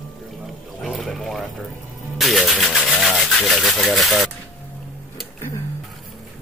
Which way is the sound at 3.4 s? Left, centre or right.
Centre.